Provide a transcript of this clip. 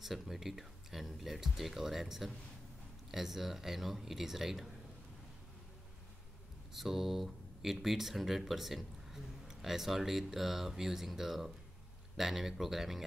Submit it and let's check our answer. As I know it is right. So it beats 100%. I solved it using the dynamic programming.